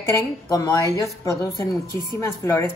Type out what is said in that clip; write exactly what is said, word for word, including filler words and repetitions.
¿Creen? Como ellos producen muchísimas flores.